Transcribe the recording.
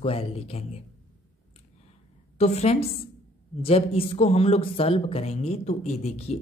Square लिखेंगे। तो friends जब इसको हम लोग सॉल्व करेंगे तो ये देखिए।